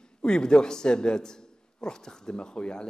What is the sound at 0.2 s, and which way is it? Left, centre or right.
A man's voice, left.